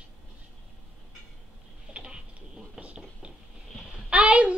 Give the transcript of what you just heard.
I